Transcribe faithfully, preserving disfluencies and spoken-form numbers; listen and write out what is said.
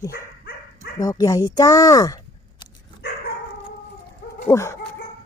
นี่ ดอกใหญ่จ้า โอ้ย